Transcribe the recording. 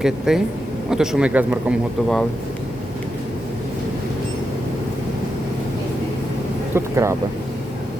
Кити. Ото, що ми якраз з Марком готували. Тут краби.